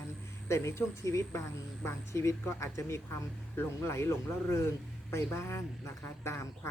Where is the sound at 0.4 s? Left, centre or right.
Left.